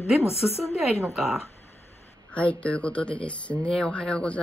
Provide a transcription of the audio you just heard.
でも進んではいるのか。はい、ということでですね、おはようござ